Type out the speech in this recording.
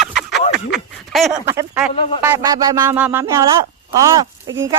ไปเถอะไปไปไปไปไป มามามา ไม่เอาแล้ว พอ ไปกินข้าว